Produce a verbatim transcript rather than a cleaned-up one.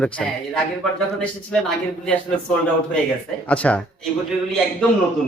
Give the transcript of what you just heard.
রাখছেন। হ্যাঁ, এর আগের বার যখন এসেছিলেন আগের গুলি আসলে সোল্ড আউট হয়ে গেছে। আচ্ছা, এই বটিগুলি একদম নতুন।